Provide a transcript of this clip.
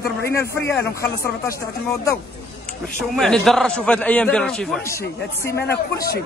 40000 ريال ومخلص 14 تاع الماء والضوء، محشومات. يعني ضررتوا في هذه الأيام ديال الارتفاع. كلشي هاد السيمانة كلشي.